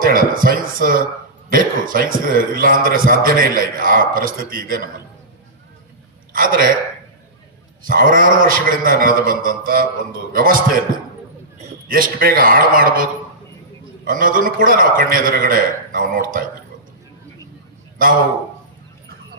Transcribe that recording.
ಹೇಳಲ್ಲ. ಸೈನ್ಸ್ ಬೇಕು, ಸೈನ್ಸ್ ಇಲ್ಲ ಅಂದ್ರೆ ಸಾಧ್ಯನೇ ಇಲ್ಲ ಈಗ. ಆ ಪರಿಸ್ಥಿತಿ ಇದೆ ನಮ್ಮಲ್ಲಿ. ಆದ್ರೆ ಸಾವಿರಾರು ವರ್ಷಗಳಿಂದ ನಡೆದು ಬಂದಂತ ಒಂದು ವ್ಯವಸ್ಥೆಯನ್ನು ಎಷ್ಟು ಬೇಗ ಹಾಳು ಮಾಡ್ಬೋದು ಅನ್ನೋದನ್ನು ಕೂಡ ನಾವು ಕಣ್ಣೆದುರುಗಡೆ ನಾವು ನೋಡ್ತಾ ಇದ್ದೀವಿ ಇವತ್ತು. ನಾವು.